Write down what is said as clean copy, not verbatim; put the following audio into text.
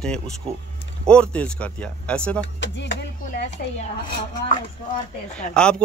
ने उसको और तेज़ कर दिया, ऐसे ना? जी बिल्कुल ऐसे ही, हवा ने उसको और तेज कर दिया। आपको।